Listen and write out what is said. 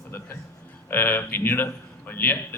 അതൊക്കെ പിന്നീട് വലിയ.